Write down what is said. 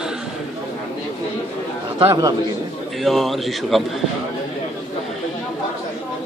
Gaat daar vandaan beginnen? Ja, dat is niet zo ramp.